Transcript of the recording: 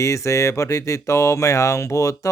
Sīse patiṭṭhito mayhaṃ buddho